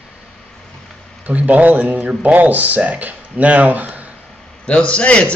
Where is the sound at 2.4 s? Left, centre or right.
Right.